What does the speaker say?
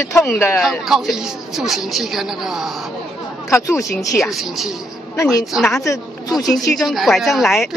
痛的。靠助行器跟那个。靠助行器啊。助行器。那你拿着助行器跟拐杖来。